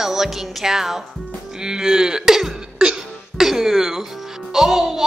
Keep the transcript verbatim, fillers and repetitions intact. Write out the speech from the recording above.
Looking cow. Oh.